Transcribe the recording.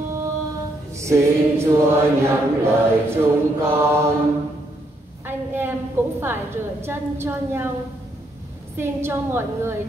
Xin Chúa nhậm lời chúng con. Anh em cũng phải rửa chân cho nhau. Xin cho mọi người.